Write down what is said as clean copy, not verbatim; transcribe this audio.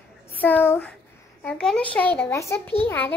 So I'm gonna show you the recipe how to